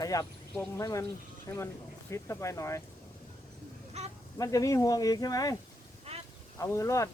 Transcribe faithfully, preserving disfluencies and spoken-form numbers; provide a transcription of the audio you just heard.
ขยับกลมให้มันให้มันชิดเข้าไปหน่อย มันจะมีห่วงอีกใช่ไหม เอามือลอด